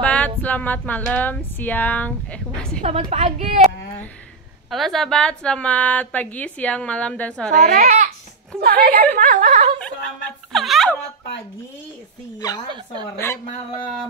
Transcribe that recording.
Sahabat, selamat malam, siang, masih. Selamat pagi. Halo sahabat, selamat pagi, siang, malam, dan sore. Sore. Sore dan malam. Selamat siang, selamat pagi, siang, sore, malam.